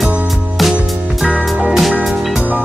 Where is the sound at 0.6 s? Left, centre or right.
Centre.